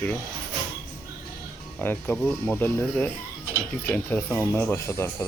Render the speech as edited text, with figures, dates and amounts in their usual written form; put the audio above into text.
Euro. Ayakkabı modelleri de gittikçe enteresan olmaya başladı arkadaşlar.